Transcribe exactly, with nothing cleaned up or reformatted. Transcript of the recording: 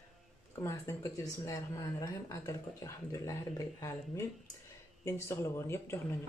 Commencé nañ ko ci bismillahi rahmaani rahim, àggale ko ci alhamdulilahi rabbil alamin. Liñ soxla woon yépp jox nañu.